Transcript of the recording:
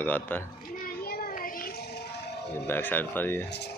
लगाता है। ये बैक साइड पर ही है।